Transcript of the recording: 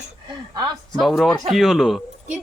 বাবুর আবার কি হলো?